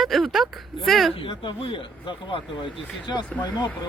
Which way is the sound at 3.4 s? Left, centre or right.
Left.